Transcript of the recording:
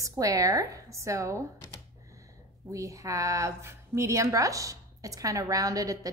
Square. So we have medium brush. It's kind of rounded at the